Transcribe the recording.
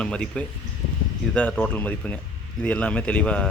மதிப்பு இதுதான் டோட்டல் மதிப்புங்க. இது எல்லாமே தெளிவாக.